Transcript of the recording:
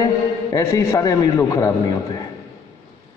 ऐसे ही सारे अमीर लोग खराब नहीं होते।